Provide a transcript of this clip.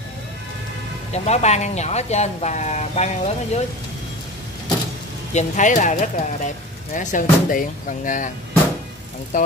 Trong đó 3 ngăn nhỏ ở trên và 3 ngăn lớn ở dưới. Nhìn thấy là rất là đẹp. Sơn tĩnh điện bằng tôn.